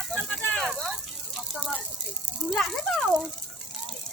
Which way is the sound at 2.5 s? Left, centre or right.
Centre.